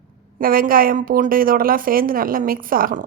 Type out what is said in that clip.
இந்த வெங்காயம் பூண்டு இதோடலாம் சேர்ந்து நல்லா மிக்ஸ் ஆகணும்.